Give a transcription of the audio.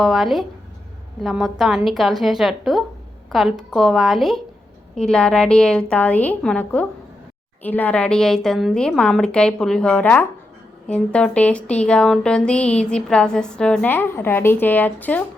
ఇలా మొత్తం అన్నీ కలిసేటట్టు కలుపుకోవాలి. ఇలా రెడీ అవుతుంది మనకు. ఇలా రెడీ అవుతుంది మామిడికాయ పులిహోర. ఎంతో టేస్టీగా ఉంటుంది. ఈజీ ప్రాసెస్లోనే రెడీ చేయొచ్చు.